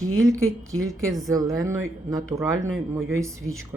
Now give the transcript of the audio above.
Тільки-тільки зеленою натуральною моєю свічкою.